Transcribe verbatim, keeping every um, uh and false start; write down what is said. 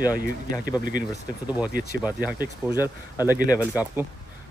यहाँ की public university से, तो बहुत ही अच्छी बात है। यहाँ के एक्सपोजर अलग ही लेवल का आपको।